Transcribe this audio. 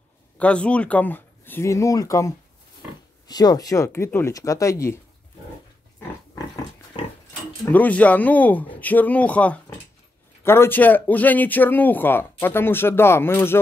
Козулькам, свинулькам. Все, все, Квитулечка, отойди. Друзья, ну, чернуха. Короче, уже не чернуха, потому что, да, мы уже